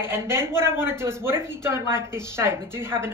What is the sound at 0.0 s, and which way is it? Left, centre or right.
A woman's voice, centre.